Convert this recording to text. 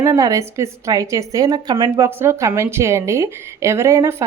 నా recipes try చేస్తే నాకు కమెంట్ బాక్స్లో కమెంట్ చేయండి. ఎవరైనా.